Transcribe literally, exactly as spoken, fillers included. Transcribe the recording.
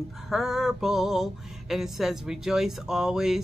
Purple, and it says rejoice always.